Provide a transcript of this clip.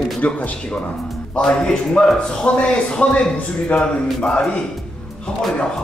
무력화시키거나. 아, 이게 정말 선의 무술이라는 말이 한 번에 그냥 확.